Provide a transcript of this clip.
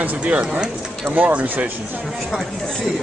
Friends of the Earth, right? There are more organizations.